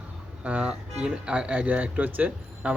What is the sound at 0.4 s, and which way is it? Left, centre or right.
Speech, right.